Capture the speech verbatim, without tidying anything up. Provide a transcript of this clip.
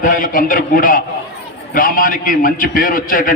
ఉపాధ్యాయులకు అందరూ కూడా గ్రామానికి మంచి పేరు వచ్చేట.